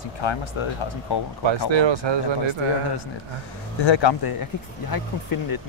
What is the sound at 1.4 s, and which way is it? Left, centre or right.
Speech, right.